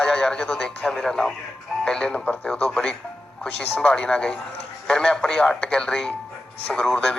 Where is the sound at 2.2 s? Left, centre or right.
Left.